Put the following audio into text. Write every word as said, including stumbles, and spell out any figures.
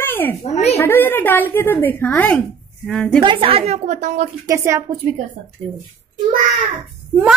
नहीं है, हटो जरा डाल के तो दिखाएं। हाँ जी गाइस, आज मैं आपको बताऊंगा कि कैसे आप कुछ भी कर सकते हो। माँ।